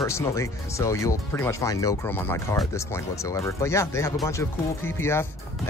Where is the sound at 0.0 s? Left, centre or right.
Centre.